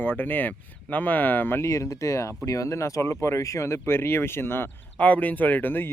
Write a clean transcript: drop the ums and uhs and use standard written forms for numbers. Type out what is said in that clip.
உடனே நம்ம மல்லி இருந்துட்டு அப்படி வந்து நான் சொல்ல போகிற விஷயம் வந்து பெரிய விஷயந்தான் அப்படின்னு சொல்லிட்டு வந்து.